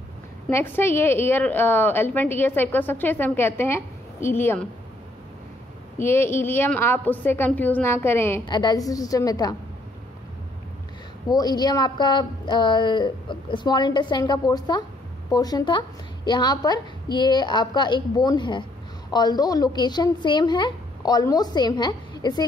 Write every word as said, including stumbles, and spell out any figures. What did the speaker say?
Next है ये year elephant ear type का स्ट्रक्चर, इसे हम कहते हैं इलियम। ये इलियम आप उससे कंफ्यूज ना करें, डाइजेस्टिव सिस्टम में था वो इलियम आपका स्मॉल इंटेस्टाइन का पोर्स था पोर्शन था। यहाँ पर ये आपका एक बोन है, although location same है, ऑलमोस्ट सेम है, इसीलिए।